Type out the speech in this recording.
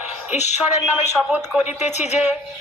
ঈশ্বরের নামে শপথ করিতেছি যে।